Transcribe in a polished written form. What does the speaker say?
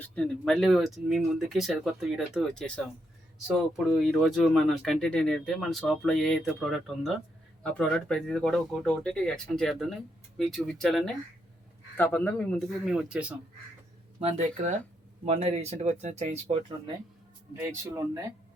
మళ్ళీ మీ ముందుకి సరికొత్త వీడియోతో వచ్చేసాం. సో ఇప్పుడు ఈరోజు మన కంటెంట్ ఏంటంటే, మన షాప్లో ఏ అయితే ప్రోడక్ట్ ఉందో ఆ ప్రోడక్ట్ ప్రతిదీ కూడా ఒక్కొక్కటి ఒకటి ఎక్స్ప్లెయిన్ చేద్దామని, మీకు చూపించాలని తప్పకుండా మీ ముందుకు మేము వచ్చేసాం. మన దగ్గర మొన్న రీసెంట్గా వచ్చిన చైన్ స్పాట్లు ఉన్నాయి, బ్రేక్ షూలు ఉన్నాయి.